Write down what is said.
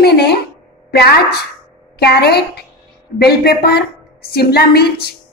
मैंने प्याज, carat, bell pepper, Shimla मिर्च,